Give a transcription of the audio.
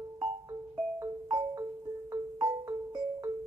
(no speech)